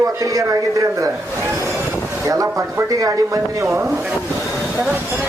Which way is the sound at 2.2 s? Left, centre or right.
Right.